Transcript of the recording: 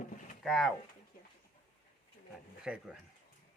9ไม่ใช่ตัว